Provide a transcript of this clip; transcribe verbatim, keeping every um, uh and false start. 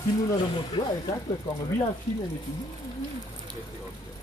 Simon oder Motor ist auch gut gegangen. Wie auf Schiene nicht.